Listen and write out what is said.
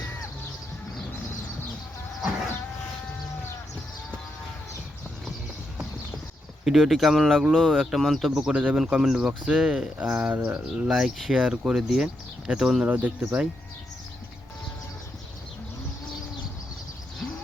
ভিডিওটি কেমন লাগলো একটা মন্তব্য করে যাবেন কমেন্ট বক্সে, আর লাইক শেয়ার করে দিয়ে যাতে অন্যরাও দেখতে পায়।